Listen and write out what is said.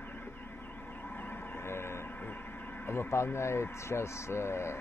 Выполняет сейчас.